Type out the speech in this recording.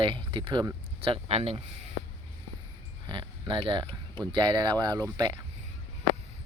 ติดเพิ่มสักอันหนึ่ง ฮะน่าจะอุ่นใจได้แล้วว่าเราล้มแปะ